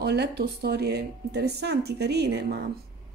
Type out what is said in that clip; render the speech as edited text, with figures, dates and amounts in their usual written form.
Ho letto storie interessanti, carine, ma.